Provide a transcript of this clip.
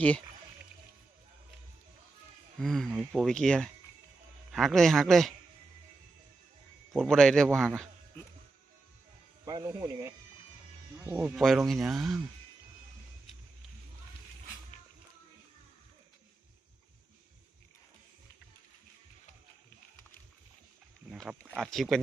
กี้ ปูวิกี้ หักเลย หักเลย ปลดบ่ได้เด้อ บ่หักอะ ปลาลงหูนี่ไหม โอ้ย ปล่อยลงเฮ็ดหยัง นะครับ อัดคลิปกัน